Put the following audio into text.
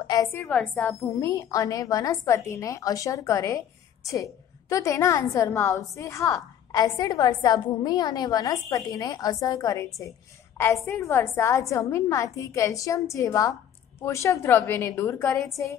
Acid વર્ષા ભૂમિ અને વનસ્પતિને અસર કરે છે? તો તેના આન્સરમાં આવશે હા, એસિડ વર્ષા ભૂમિ અને વનસ્પતિને અસર કરે છે. એસિડ વર્ષા જમીનમાંથી કેલ્શિયમ જેવા પોષક દ્રવ્યોને દૂર કરે છે.